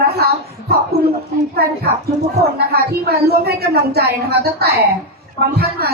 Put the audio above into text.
นะคะ ขอบคุณแฟนคลับทุกๆคนนะคะ ที่มาร่วมให้กำลังใจนะคะ ตั้งแต่บางท่านมา